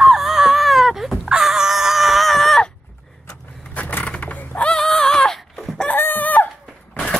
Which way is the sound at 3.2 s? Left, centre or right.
Left.